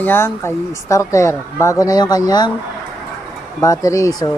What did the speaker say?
Kanyang starter. Bago na yung kanyang battery. So,